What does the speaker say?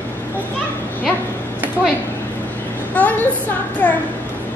Yeah, it's a toy. I want to do soccer.